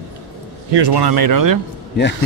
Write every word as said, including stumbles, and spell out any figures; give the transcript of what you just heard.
Here's one I made earlier. Yeah.